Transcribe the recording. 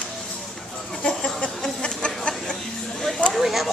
Like, why do we have